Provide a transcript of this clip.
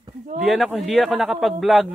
Di ako nakapag-vlog.